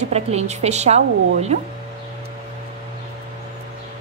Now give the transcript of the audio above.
Para cliente fechar o olho.